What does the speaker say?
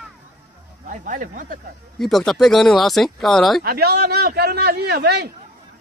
Vai, vai, levanta, cara. Ih, pior que tá pegando em laço, hein? Caralho. A biola não, quero na linha, vem.